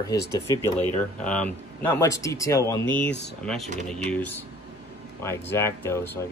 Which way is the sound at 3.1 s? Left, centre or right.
Left.